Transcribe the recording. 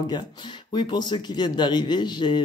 Oui, pour ceux qui viennent d'arriver, j'ai